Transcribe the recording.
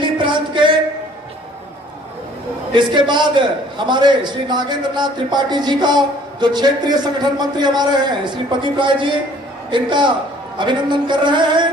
प्रांत के। इसके बाद हमारे श्री नागेंद्र नाथ त्रिपाठी जी का, जो क्षेत्रीय संगठन मंत्री हमारे हैं, श्री प्रदीप राय जी, इनका अभिनंदन कर रहे हैं।